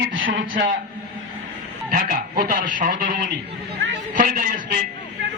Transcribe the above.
শুভেচ্ছা ঢাকা ও তার সহধর্মিণী ফরিদা ইয়াসমিন।